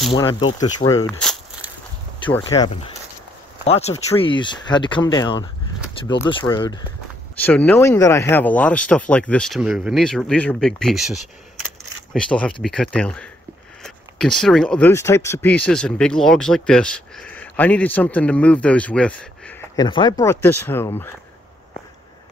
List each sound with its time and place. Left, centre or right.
0.1 s speech: centre
2.3 s speech: centre